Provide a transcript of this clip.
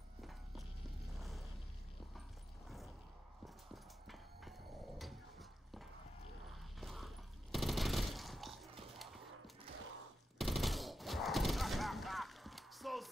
So.